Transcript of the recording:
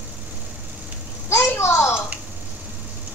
There you are!